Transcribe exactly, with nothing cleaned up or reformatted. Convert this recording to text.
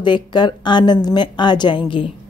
देखकर आनंद में आ जाएंगी।